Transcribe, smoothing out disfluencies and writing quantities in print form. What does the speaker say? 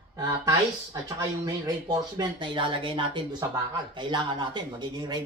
Ties at saka yung main reinforcement na ilalagay natin doon sa bakal. Kailangan natin magiging.